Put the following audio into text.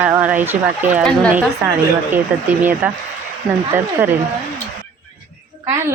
करायची बाकी आहे, अजून एक साडी बाकी आहे, तर ती मी आता नंतर करेल. काय?